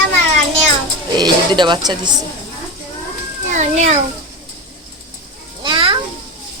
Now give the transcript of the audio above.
এই যে দুটা বাচ্চা দিচ্ছে।